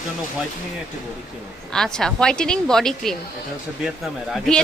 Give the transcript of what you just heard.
জন্য হোয়াইটেনিং একটা body cream. আচ্ছা, whitening body cream. এটা হচ্ছে ভিয়েতনামের।